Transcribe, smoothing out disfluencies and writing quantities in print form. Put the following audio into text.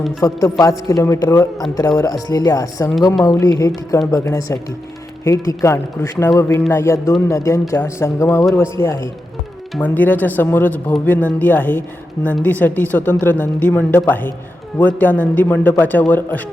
फक्त 5 किलोमीटर अंतरावर असलेल्या संगम माहुली हे ठिकाण बघण्यासाठी. हे ठिकाण कृष्णा व वेण्णा या दोन नद्यांच्या संगमावर वसले आहे. मंदिराच्या समोरच भव्य नंदी आहे. नंदीसाठी स्वतंत्र नंदी मंडप आहे व त्या नंदी मंडपाच्या वर.